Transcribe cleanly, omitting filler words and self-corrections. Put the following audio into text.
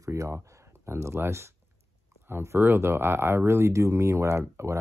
For y'all nonetheless. For real though, I really do mean what I